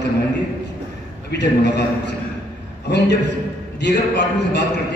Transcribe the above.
करवाएंगे, अभी तक मुलाकात हो सकी। अब हम जब दीगर पार्टियों से बात करते हैं।